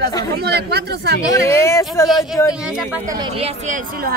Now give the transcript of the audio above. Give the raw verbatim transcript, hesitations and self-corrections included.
Como de cuatro sabores. Eso, don Johnny. En esa pastelería sí, sí los